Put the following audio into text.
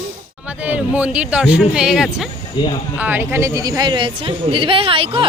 আমাদের মন্দির দর্শন হয়ে গেছে, আর এখানে দিদিভাই রয়েছে। দিদিভাই হাই কর।